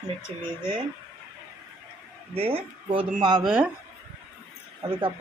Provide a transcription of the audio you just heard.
Chilli. இது கோதுமை மாவு. அதுக்கப்புறம்.